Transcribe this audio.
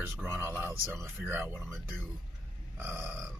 Is growing all out, so I'm gonna figure out what I'm gonna do.